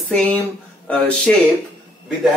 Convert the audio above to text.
Same shape with the